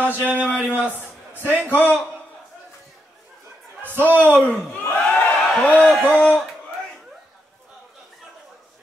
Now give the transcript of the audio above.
3試合目参ります。先攻、早雲、後攻。